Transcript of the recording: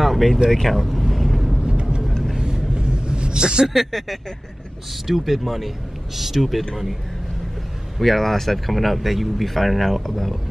Made the account. Stupid money. Stupid money. We got a lot of stuff coming up that you will be finding out about.